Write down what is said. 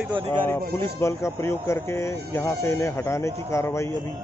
Police बल का प्रयोग करके यहाँ से इन्हें हटाने की कार्रवाई अभी।